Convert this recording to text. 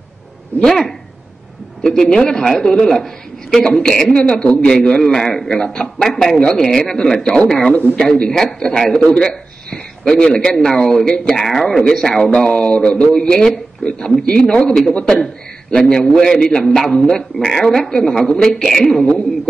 Yeah. Tôi nhớ cái thời của tôi đó là cái cọng kẽm đó nó thuộc về gọi là thập bát ban võ nghệ đó, tức là chỗ nào nó cũng chơi được hết. Cái thời của tôi đó, coi như là cái nồi, cái chảo, rồi cái xào đồ, rồi đôi dép, rồi thậm chí nói có bị không có tin là nhà quê đi làm đồng đó mà áo rách đó mà họ cũng lấy kẽm, họ cũng.